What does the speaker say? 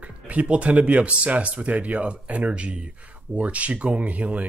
People tend to be obsessed with the idea of energy or Qigong healing.